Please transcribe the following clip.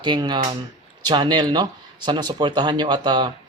Aking channel, no? Sana suportahan nyo at